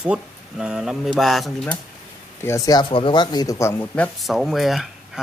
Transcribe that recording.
Phút là 53 cm. Thì xe phù hợp với bác đi từ khoảng 1m62.